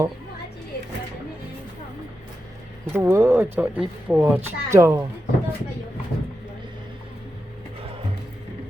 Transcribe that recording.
Ntuj, cov 150.